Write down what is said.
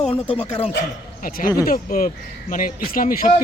অন্যতম কারণ ছিল। আচ্ছা, আপনি তো মানে ইসলামী সব।